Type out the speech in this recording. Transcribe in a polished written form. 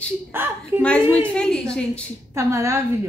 Mas muito feliz, gente. Tá maravilhoso.